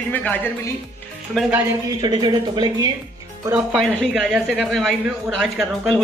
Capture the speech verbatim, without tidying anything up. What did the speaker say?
में गाजर मिली तो मैंने गाजर के छोटे छोटे टुकड़े किए और अब फाइनली गाजर से कर रहे हैं भाई मैं, और आज कर रहा हूँ, कल।